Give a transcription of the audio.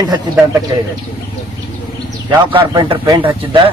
ಹಚ್ಚಿದ್ದ ಅಂತ ಕೇಳಿದೆ. ಯಾವ ಕಾರ್ಪೆಂಟರ್ ಪೇಂಟ್ ಹಚ್ಚಿದ್ದ?